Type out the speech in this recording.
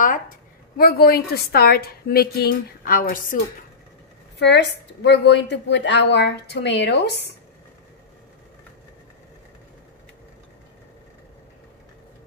We're going to start making our soup. First, we're going to put our tomatoes.